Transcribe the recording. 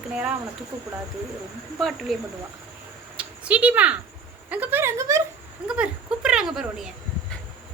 நேராக அவனை தூக்கக்கூடாது, ரொம்ப அட்டுழியம் பண்ணுவான். ஸ்வீட்டிமா, அங்கே பாரு, அங்கே பாரு, அங்கே பாரு, கூப்பிட்றாங்க பாரு உன்னைய.